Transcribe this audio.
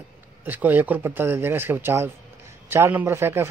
इसको एक और पत्ता दे देगा। इसके 4 नंबर फेंका।